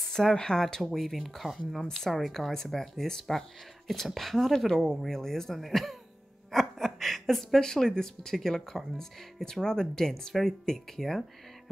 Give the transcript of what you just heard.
So hard to weave in cotton. I'm sorry guys about this, but it's a part of it all really, isn't it? Especially this particular cotton. It's rather dense, very thick, yeah?